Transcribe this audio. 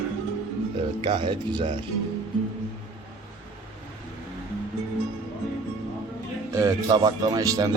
Evet, gayet güzel. Evet, tabaklama işlemleri.